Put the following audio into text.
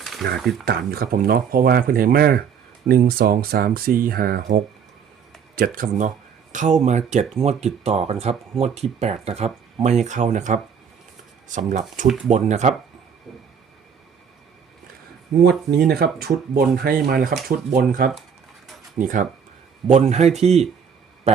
น่าติดตามอยู่ครับผมเนาะเพราะว่าเพิ่นให้มา1 2 3 4 5 6 7ครับผมเนาะเข้ามา 7 งวดติดต่อกันครับ งวดที่ 8 นะครับ ไม่เข้านะครับ สำหรับชุดบนนะครับ งวดนี้นะครับชุดบนให้มาแล้วครับ ชุดบนครับ นี่ครับ บนให้ที่